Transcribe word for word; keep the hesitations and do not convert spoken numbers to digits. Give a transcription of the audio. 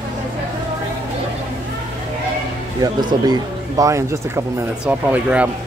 Yep, this will be by in just a couple minutes, so I'll probably grab